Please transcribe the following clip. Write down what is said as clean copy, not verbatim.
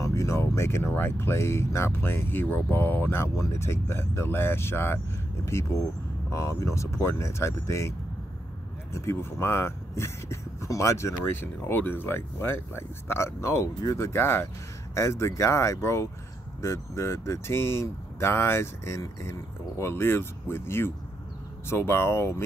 You know, making the right play, not playing hero ball, not wanting to take the last shot, and people, you know, supporting that type of thing. And people from my generation and older is like, what? Like, stop. No, you're the guy. As the guy, bro, the team dies and or lives with you. So by all